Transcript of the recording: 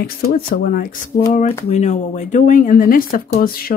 Next to it, so when I explore it, we know what we're doing. And the nest, of course,